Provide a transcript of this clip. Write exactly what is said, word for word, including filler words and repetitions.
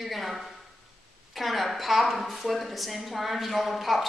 You're gonna kind of pop and flip at the same time. You don't want to pop.